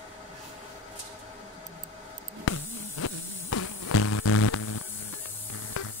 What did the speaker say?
(no speech)